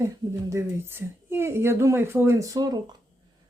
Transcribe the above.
Будемо дивитися. І я думаю, хвилин 40.